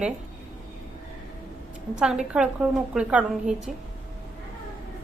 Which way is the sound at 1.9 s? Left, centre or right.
Centre.